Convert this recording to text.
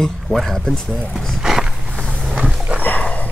What happens next.